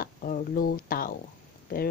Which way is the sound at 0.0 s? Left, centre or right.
Left.